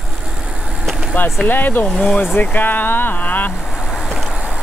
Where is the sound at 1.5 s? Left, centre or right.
Left.